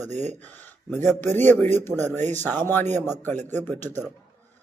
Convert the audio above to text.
மிகப்பெரிய விழிப்புணர்வை சாமானிய மக்களுக்கு பெற்றுத்தரும்.